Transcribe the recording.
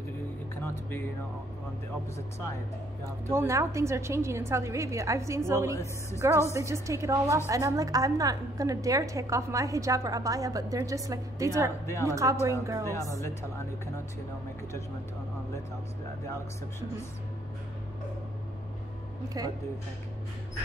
You cannot be on the opposite side. You have to be, Well, now things are changing in Saudi Arabia. I've seen so many girls, they just take it all off, and I'm like, I'm not gonna dare take off my hijab or abaya, but they're just like, these are niqab wearing girls. They are little, and you cannot make a judgment on littles. They are exceptions. Okay. What do you think?